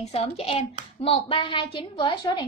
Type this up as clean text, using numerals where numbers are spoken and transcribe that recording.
Sớm cho em. 1329 với số điện.